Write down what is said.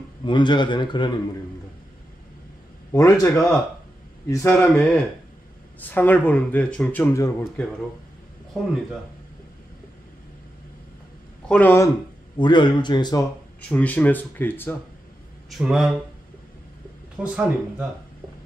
문제가 되는 그런 인물입니다. 오늘 제가 이 사람의 상을 보는데 중점적으로 볼 게 바로 코입니다. 코는 우리 얼굴 중에서 중심에 속해 있죠. 중앙 토산입니다.